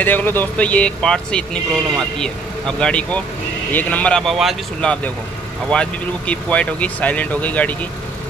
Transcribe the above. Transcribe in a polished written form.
देख लो दोस्तों, ये एक पार्ट से इतनी प्रॉब्लम आती है। अब गाड़ी को एक नंबर, अब आवाज़ भी सुन लो आप, देखो आवाज़ भी बिल्कुल कीप क्वाइट हो गई, साइलेंट हो गई गाड़ी की।